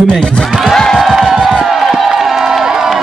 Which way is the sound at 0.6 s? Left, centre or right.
Centre.